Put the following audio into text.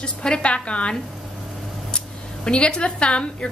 Just put it back on. When you get to the thumb, you're